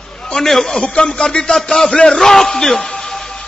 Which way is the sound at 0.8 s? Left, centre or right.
Centre.